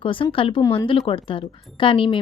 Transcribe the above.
కోసం కలుపు మందులు కొడతారు. కానీ మేము